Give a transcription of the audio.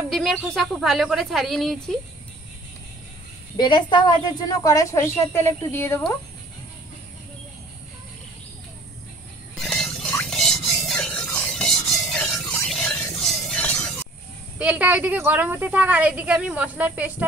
ডিমের খোসা খুব ভালো করে ছাড়িয়ে নিয়েছি। বেরেস্তা ভাজার জন্য কড়াই সরিষার তেল একটু দিয়ে দেবো। তেলটা ওইদিকে গরম হতে থাক, আর এদিকে আমি মশলার পেস্টটা